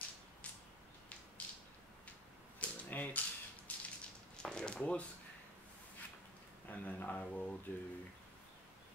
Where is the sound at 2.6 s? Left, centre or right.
Left.